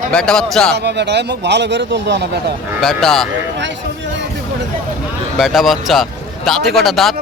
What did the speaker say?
বেটা বাচ্চা? বেটা, মুখ ভালো করে তুলতে না বেটা। বেটা, বেটা বাচ্চা। দাঁতে কটা দাঁত?